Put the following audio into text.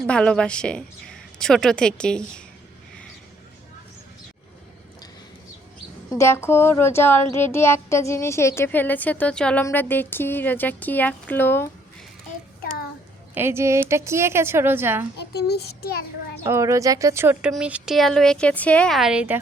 ভালোবাসে ছোট থেকেই। দেখো রোজা অলরেডি একটা জিনিস এঁকে ফেলেছে, তো চলো আমরা দেখি রোজা কি আঁকলো। এই যে এটা কি এঁকেছো রোজা? মিষ্টি আলু। ও, রোজা একটা ছোট্ট মিষ্টি আলু এঁকেছে। আর এই দেখো।